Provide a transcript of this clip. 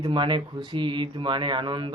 ঈদ মানে খুশি, ঈদ মানে আনন্দ।